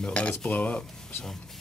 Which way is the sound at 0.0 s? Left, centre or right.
Left.